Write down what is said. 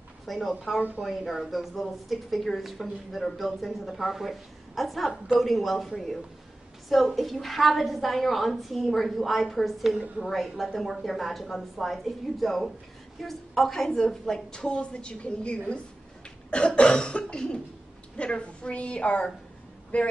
plain old PowerPoint or those little stick figures that are built into the PowerPoint, that's not boding well for you. So if you have a designer on team or UI person, great, let them work their magic on the slides. If you don't, here's all kinds of like tools that you can use that are free or very